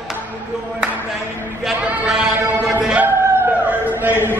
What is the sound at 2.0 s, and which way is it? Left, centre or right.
Music, centre.